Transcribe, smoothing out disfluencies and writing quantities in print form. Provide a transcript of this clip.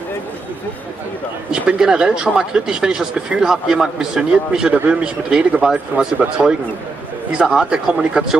Ich bin generell schon mal kritisch, wenn ich das Gefühl habe, jemand missioniert mich oder will mich mit Redegewalt von was überzeugen. Diese Art der Kommunikation